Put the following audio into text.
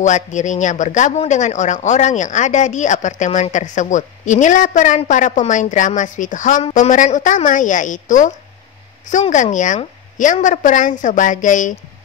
Membuat dirinya bergabung dengan orang-orang yang ada di apartemen tersebut. Inilah peran para pemain drama Sweet Home. Pemeran utama yaitu Sung Gang Yang yang berperan sebagai